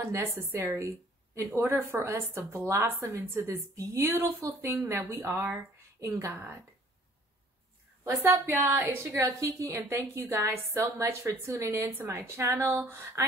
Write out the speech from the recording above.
Necessary in order for us to blossom into this beautiful thing that we are in God. What's up, y'all? It's your girl Kiki, and thank you guys so much for tuning in to my channel. I